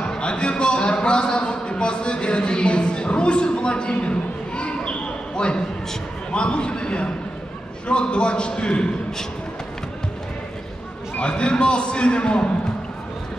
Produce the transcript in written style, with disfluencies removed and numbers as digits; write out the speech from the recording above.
Один балл красному и последний один балл синему. Русин Владимир и Ой, Манухин Илья. Счет 2-4. Один балл синему.